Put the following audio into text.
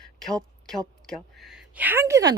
겹, 겹, 겹. 향기가.